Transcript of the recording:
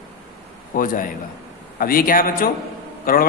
हो जाएगा। अब ये क्या है बच्चों? करोड़।